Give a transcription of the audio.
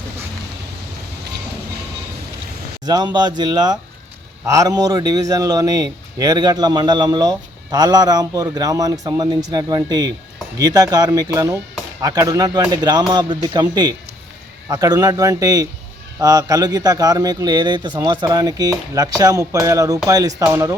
నిజామాబాద్ జిల్లా ఆర్మూరు డివిజన్లోని ఏర్గట్ల మండలంలో తాళ్లరాంపూర్ గ్రామానికి సంబంధించినటువంటి గీతా కార్మికులను అక్కడ ఉన్నటువంటి గ్రామాభివృద్ధి కమిటీ అక్కడ ఉన్నటువంటి కలుగీత కార్మికులు ఏదైతే సంవత్సరానికి 1,30,000 రూపాయలు ఇస్తూ ఉన్నారు.